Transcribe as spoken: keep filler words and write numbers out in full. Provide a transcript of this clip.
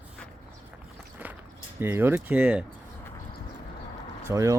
예, 요렇게 조용.